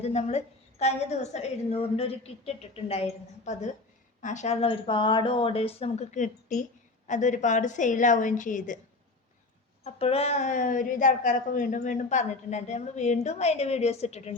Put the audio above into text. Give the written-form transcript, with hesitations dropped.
നമ്മൾ കഴിഞ്ഞ ദിവസം 700-ന്റെ ഒരു കിറ്റ് ഇട്ടിട്ടുണ്ടായിരുന്നു. അപ്പോൾ അത് മാഷാ അല്ലാഹ് ഒരുപാട് ഓർഡേഴ്സ് നമുക്ക് കിട്ടി. അതൊരുപാട് സെയിലാവുകയും ചെയ്ത്. അപ്പോൾ ഒരുവിധ ആൾക്കാരൊക്കെ വീണ്ടും വീണ്ടും പറഞ്ഞിട്ടുണ്ടായിരുന്നു. നമ്മൾ വീണ്ടും അതിന്റെ വീഡിയോസ് ഇട്ടിട്ടുണ്ട്.